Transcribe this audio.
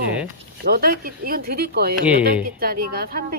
예. 8개, 이건 드릴 거예요. 예, 예. 8개짜리가